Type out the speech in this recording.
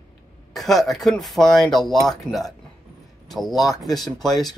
I couldn't find a lock nut to lock this in place.